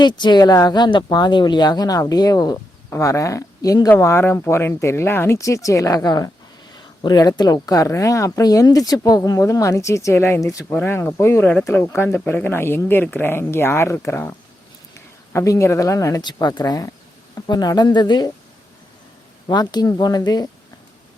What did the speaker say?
செயலாக அந்த பாதை வழியாக நான் அப்படியே வரேன். எங்கே வாரேன் போகிறேன்னு தெரியல. அனிச்சை செயலாக ஒரு இடத்துல உட்கார்றேன். அப்புறம் எந்திரிச்சு போகும்போதும் அனிச்சை செயலாக எந்திரிச்சு போகிறேன். அங்கே போய் ஒரு இடத்துல உட்கார்ந்த பிறகு நான் எங்கே இருக்கிறேன், இங்கே யார் இருக்கிறா அப்படிங்கிறதெல்லாம் நினச்சி பார்க்குறேன். அப்போ நடந்தது, வாக்கிங் போனது.